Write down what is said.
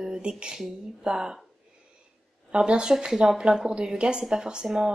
des cris, par... Alors bien sûr, crier en plein cours de yoga, c'est pas forcément